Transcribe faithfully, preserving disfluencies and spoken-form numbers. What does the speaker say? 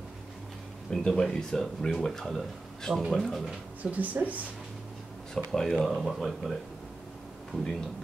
Winter white is a real white color, snow white Okay. color. So this is? Sapphire, what, what you call that? Pudding.